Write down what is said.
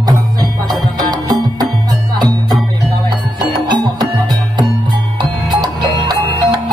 Sing panjenengan tansah ditampi kalih Gusti Allah Subhanahu.